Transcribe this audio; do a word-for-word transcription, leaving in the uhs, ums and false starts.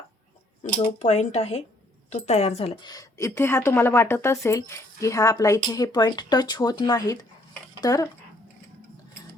जो पॉईंट आहे तो तयार झाला. इथे हा तुम्हाला वाटत असेल की हा आपला इथे हे पॉईंट टच होत नाहीत, तर.